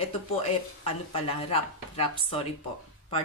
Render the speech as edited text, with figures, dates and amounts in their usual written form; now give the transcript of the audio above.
Ito po eh, ano pala, wrap, sorry po.